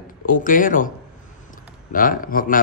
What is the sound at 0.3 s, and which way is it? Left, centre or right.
A man's voice, left.